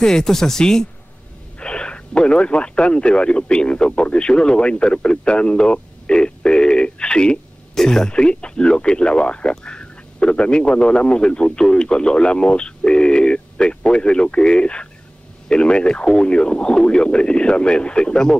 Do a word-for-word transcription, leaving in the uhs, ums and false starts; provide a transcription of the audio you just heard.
¿Esto es así? Bueno, es bastante variopinto, porque si uno lo va interpretando, este, sí, es así lo que es la baja. Pero también cuando hablamos del futuro y cuando hablamos eh, después de lo que es el mes de junio, julio precisamente, estamos